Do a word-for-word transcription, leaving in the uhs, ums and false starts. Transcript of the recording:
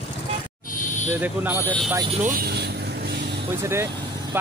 দেখুন আমাদের বাইকগুলো ওই সাইডে।